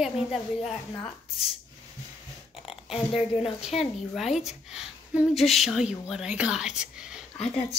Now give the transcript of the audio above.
I made that video at Knott's, and they're giving out candy, right? Let me just show you what I got. I got